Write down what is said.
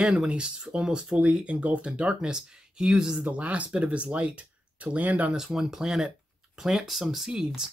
When he's almost fully engulfed in darkness, he uses the last bit of his light to land on this one planet, plant some seeds.